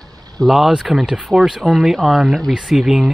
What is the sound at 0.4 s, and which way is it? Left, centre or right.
Speech, centre.